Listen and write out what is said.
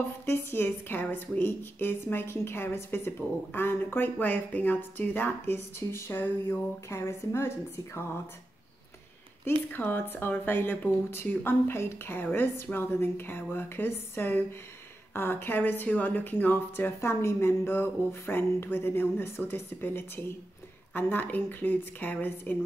Of this year's Carers Week is making carers visible, and a great way of being able to do that is to show your carers emergency card. These cards are available to unpaid carers rather than care workers, so carers who are looking after a family member or friend with an illness or disability, and that includes carers in